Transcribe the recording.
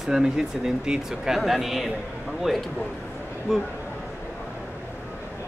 L'amicizia di un tizio qua, Daniele. Ma cu è? E chi voli? Boh.